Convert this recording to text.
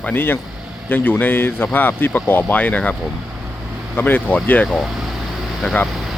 อันนี้ยังอยู่ในสภาพที่ประกอบไว้นะครับผม เราไม่ได้ถอดแยกออก นะครับ